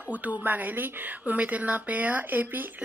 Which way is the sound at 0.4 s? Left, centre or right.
Right.